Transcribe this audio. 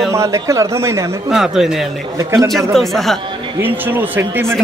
మా లెక్కలు అర్థమైనాయా మీకు? అర్థమైనాయండి. లెక్కలు ఇంచులతో సహా. ఇంచులు, సెంటీమీటర్.